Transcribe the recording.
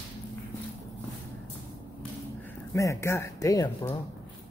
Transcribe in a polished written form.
Man, god damn, bro.